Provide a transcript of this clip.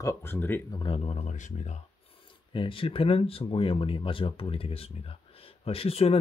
우승들이 너무나 너무나 많으십니다. 예, 실패는 성공의 어머니 마지막 부분이 되겠습니다. 실수에는.